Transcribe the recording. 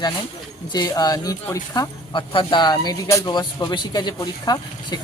জানেন যে নিট পরীক্ষা অর্থাৎ মেডিকেল প্রবেশিকা যে পরীক্ষা, সেখানে।